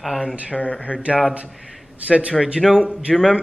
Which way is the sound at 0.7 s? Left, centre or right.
Left.